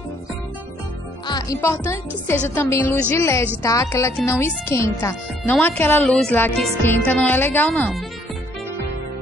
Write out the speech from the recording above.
Ah, importante que seja também luz de LED, tá? Aquela que não esquenta. Não aquela luz lá que esquenta, não é legal, não.